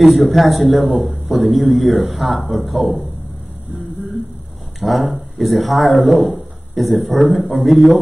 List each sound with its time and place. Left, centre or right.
0.0 s a man's voice: centre
4.7 s a man's voice: centre